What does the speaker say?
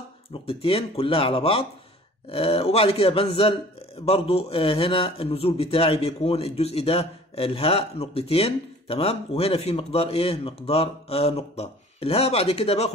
نقطتين كلها على بعض. وبعد كده بنزل برضو، هنا النزول بتاعي بيكون الجزء ده الهاء نقطتين، تمام. وهنا في مقدار إيه؟ مقدار نقطة. الهاء بعد كده باخد.